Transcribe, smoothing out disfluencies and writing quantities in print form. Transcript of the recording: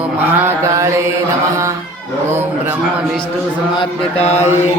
మహాకాళే నమః. ఓం బ్రహ్మ విష్ణు సమాత్మికాయే.